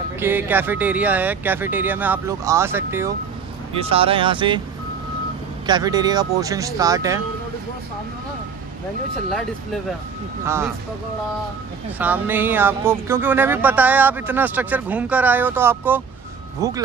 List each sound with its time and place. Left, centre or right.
0.2 s speech: centre
5.7 s speech: centre
10.4 s speech: centre
12.0 s speech: centre